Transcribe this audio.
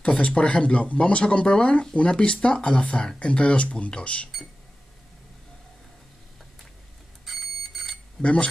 Entonces, por ejemplo, vamos a comprobar una pista al azar, entre dos puntos. Vemos